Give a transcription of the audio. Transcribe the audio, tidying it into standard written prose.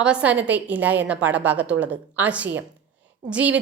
അവസാനത്തെ ഇല എന്ന പാഠഭാഗത്തുള്ളത്. ആശയം: ജീവിത.